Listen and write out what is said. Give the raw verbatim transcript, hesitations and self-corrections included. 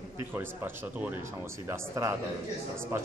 Piccoli spacciatori, diciamo, si dà strada, spaccia.